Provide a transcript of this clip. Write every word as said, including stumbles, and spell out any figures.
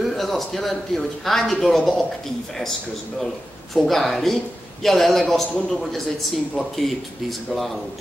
Ez azt jelenti, hogy hány darab aktív eszközből fog állni. Jelenleg azt mondom, hogy ez egy szimpla két diszkből álló.